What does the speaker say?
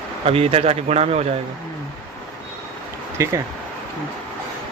अब ये इधर जाके गुणा में हो जाएगा, ठीक है।